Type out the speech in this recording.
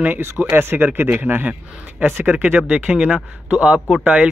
ने इसको ऐसे करके देखना है। ऐसे करके जब देखेंगे ना तो आपको टाइल।